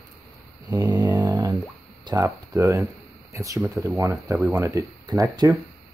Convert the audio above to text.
And tap the instrument that we wanted to connect to.